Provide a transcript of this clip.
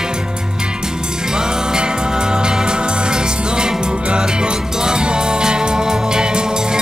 Y más no jugar con tu amor.